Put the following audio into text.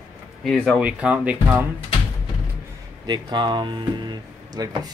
Here's how they come. They come like this.